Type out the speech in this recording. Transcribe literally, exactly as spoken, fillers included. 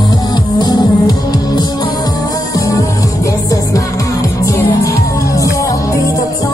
This is my attitude. Yeah, I'll be the.